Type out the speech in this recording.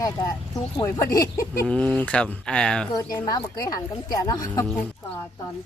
ก็ถูกหวยพอดี อืมครับ เกิดใหญ่มาบ่เคยหันกำเจียเนาะ ก็ตอน